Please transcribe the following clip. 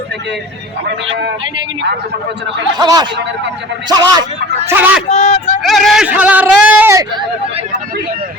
থেকে আমরা সাবাস সাবাস সাবাস, আরে শালা রে।